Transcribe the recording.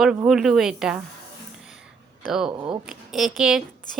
ওর ভুলু এটা। তো একে।